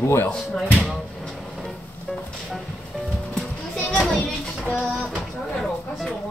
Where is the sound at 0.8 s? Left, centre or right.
Centre.